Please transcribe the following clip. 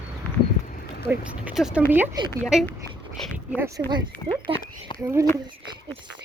Ой, хто ж там є? Я сама тут.